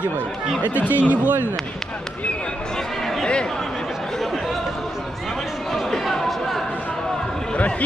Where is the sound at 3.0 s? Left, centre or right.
Centre.